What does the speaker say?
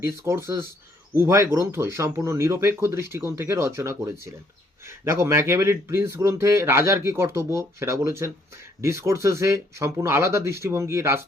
Discourses উভয় গ্রন্থই সম্পূর্ণ নিরপেক্ষ দৃষ্টিকোণ থেকে রচনা করেছিলেন। দেখো, ম্যাকিয়াভেলির প্রিন্স গ্রন্থে রাজার কি কর্তব্য সেটা বলেছেন, ডিসকোর্সেসে সম্পূর্ণ আলাদা দৃষ্টিভঙ্গি,